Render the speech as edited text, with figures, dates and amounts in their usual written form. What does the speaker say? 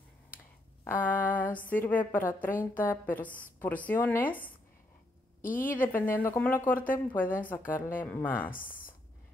Sirve para 30 porciones y dependiendo cómo lo corten pueden sacarle más.